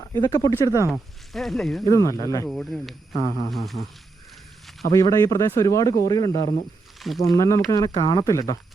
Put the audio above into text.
ഇതൊക്കെ പൊട്ടിച്ചെടുത്തതാണോ? ഇതൊന്നുമല്ല അല്ലേ? റോഡിന് വേണ്ടി. ആ ഹാ ഹാ ഹാ. അപ്പോൾ ഇവിടെ ഈ പ്രദേശത്ത് ഒരുപാട് കോറികളുണ്ടായിരുന്നു. അപ്പോൾ ഒന്നും തന്നെ നമുക്കങ്ങനെ കാണത്തില്ല കേട്ടോ.